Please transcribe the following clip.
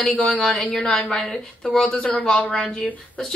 Going on and you're not invited. The world doesn't revolve around you. Let's